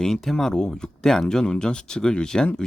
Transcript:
메인 테마로 6대 안전운전 수칙을 유지한.